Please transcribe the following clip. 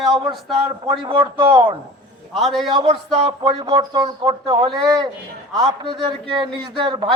অবস্থার পরিবর্তন, আর এই অবস্থা পরিবর্তন করতে হলে আপনাদেরকে নিজেদের ভাই।